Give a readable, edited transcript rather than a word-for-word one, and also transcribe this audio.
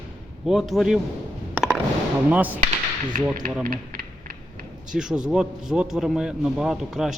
отворів, а в нас з отворами. Ці, що з отворами, набагато краще.